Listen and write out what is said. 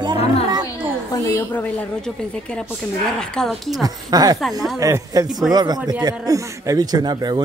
Cuando yo probé el arroz, yo pensé que era porque me había rascado aquí, va, era salado. El Y por eso volví a agarrar más. He dicho una pregunta.